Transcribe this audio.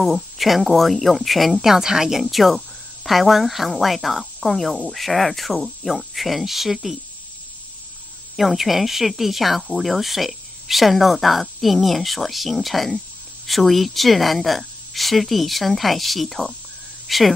全国涌泉调查研究，台湾含外岛共有52处涌泉湿地。涌泉是地下湖流水渗漏到地面所形成，属于自然的湿地生态系统，是。